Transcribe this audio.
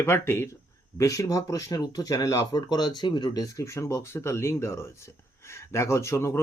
পেপারটির বেশিরভাগ প্রশ্নের উত্তর চ্যানেলে আপলোড করা আছে, ভিডিও ডেসক্রিপশন বক্সে তার লিঙ্ক দেওয়া রয়েছে। দেখা হচ্ছে অন্য কোনো।